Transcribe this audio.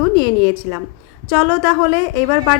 নিয়ে নিয়েছিলাম। চলো তাহলে এবার বাড়ি।